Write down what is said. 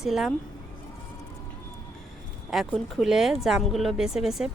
ছিলাম। এখন খুলে জামগুলো বেছে বেছে।